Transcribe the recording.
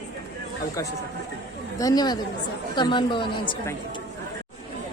ಅವಕಾಶ ಕೊಡ್ತೀವಿ. ಧನ್ಯವಾದಗಳು ಸರ್, ತಮ್ಮ ಅನುಭವನ ಹಂಚ್ಕೊಂಡು. Thank you.